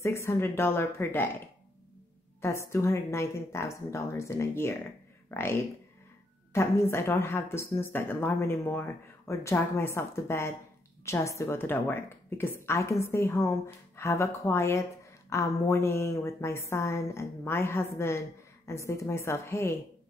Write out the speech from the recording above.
$600 per day. That's $219,000 in a year, right? That means I don't have to snooze that alarm anymore or drag myself to bed just to go to the work, because I can stay home, have a quiet morning with my son and my husband, and say to myself, hey,